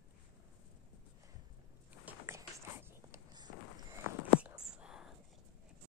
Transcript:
Keep.